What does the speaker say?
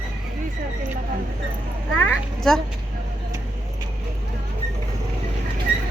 जा।